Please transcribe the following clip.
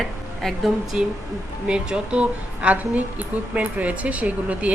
একদম জিমের যত আধুনিক ইকুইপমেন্ট রয়েছে সেগুলো দিয়ে।